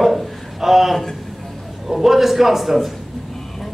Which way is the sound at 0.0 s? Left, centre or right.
Centre.